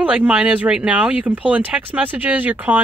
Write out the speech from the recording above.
Like mine is right now. You can pull in text messages, your